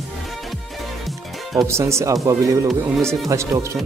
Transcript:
Option आपको available हो गए, उनमें से फर्स्ट ऑप्शन।